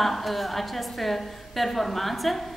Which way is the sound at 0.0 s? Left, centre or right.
Centre.